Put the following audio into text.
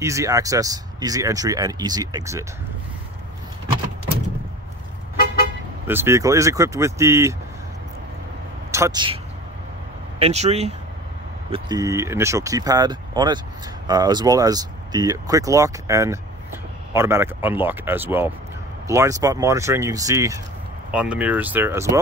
Easy access, easy entry, and easy exit. This vehicle is equipped with the touch entry with the initial keypad on it, as well as the quick lock and automatic unlock as well. Blind spot monitoring you can see on the mirrors there as well.